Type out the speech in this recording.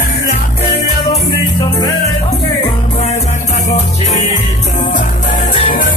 La tenía Don Cristo Pérez, cuando era cochinito.